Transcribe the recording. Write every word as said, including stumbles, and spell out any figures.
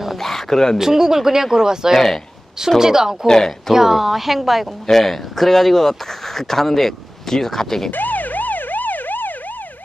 딱 걸어갔는데. 중국을 그냥 걸어갔어요. 예. 도로. 숨지도 않고. 예, 도로를. 야, 행바이구만. 예. 그래가지고 딱 가는데 뒤에서 갑자기.